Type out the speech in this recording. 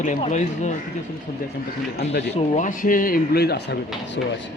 Employees किती असेल सध्या कॅम्पसमध्ये अंदाजे? 1600 एम्प्लॉईज असावे, 1600.